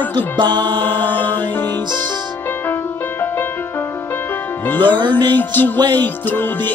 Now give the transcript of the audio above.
Goodbyes. Learning to wade through the